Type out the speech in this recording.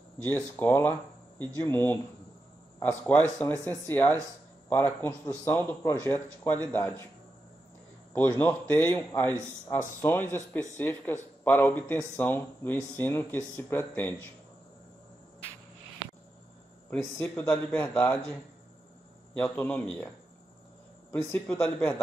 De escola e de mundo, as quais são essenciais para a construção do projeto de qualidade, pois norteiam as ações específicas para a obtenção do ensino que se pretende. Princípio da liberdade e autonomia. O princípio da liberdade.